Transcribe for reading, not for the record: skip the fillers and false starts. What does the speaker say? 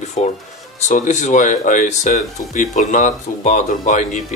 Before. So this is why I said to people not to bother buying